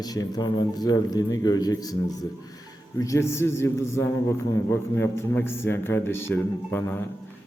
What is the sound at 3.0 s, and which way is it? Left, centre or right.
A man's voice, centre.